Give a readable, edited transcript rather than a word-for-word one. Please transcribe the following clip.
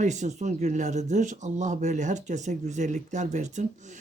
Mayıs'ın son günleridir. Allah böyle herkese güzellikler versin.